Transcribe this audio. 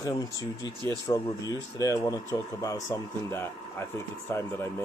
Welcome to GTS Frog Reviews. Today I want to talk about something that I think it's time that I